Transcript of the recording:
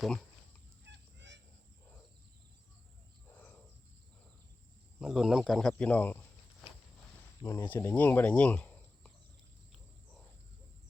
ผม มาลุ้นน้ำกันครับพี่น้อง มื้อนี้สิได้ยิงบ่ได้ยิง